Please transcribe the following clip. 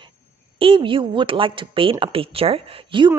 If you would like to paint a picture, you